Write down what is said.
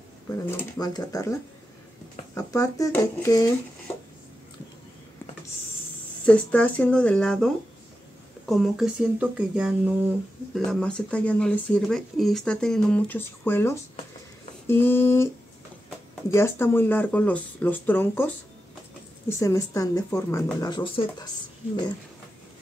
Para no maltratarla. Aparte de que se está haciendo de lado, como que siento que ya no, la maceta ya no le sirve y está teniendo muchos hijuelos y ya está muy largo los troncos y se me están deformando las rosetas. Vean.